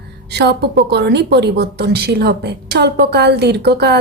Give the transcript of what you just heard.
সব উপকরণই পরিবর্তনশীল হবে। স্বল্পকাল, দীর্ঘকাল।